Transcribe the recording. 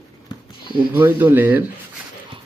উভয় দলের।